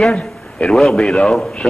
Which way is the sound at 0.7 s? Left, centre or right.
Centre.